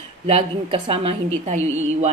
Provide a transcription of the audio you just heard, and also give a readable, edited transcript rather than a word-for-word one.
Laging kasama, hindi tayo iiwan.